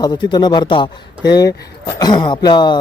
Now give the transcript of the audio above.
तिथं न भरता हे आपल्या.